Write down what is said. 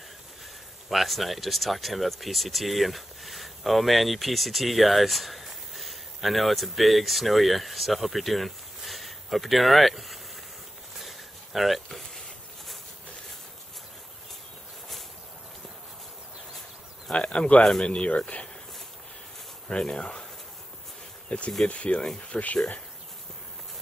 Last night, just talked to him about the PCT, and oh man, you PCT guys, I know it's a big snow year, so I hope you're doing all right. All right. I'm glad I'm in New York right now. It's a good feeling for sure.